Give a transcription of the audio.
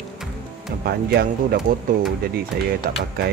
Yang panjang tu dah kotor, jadi saya tak pakai.